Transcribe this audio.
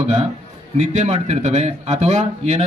ನಿದ್ದೆ ಮಾಡ್ತಿರ್ತವೆ ಅಥವಾ ಏನಾದ್ರು.